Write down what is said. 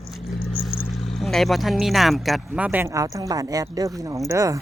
ทางใดบ่ทันมีน้ำก็มาแบ่งเอาทางบ้านแอดเด้อพี่น้องเด้อ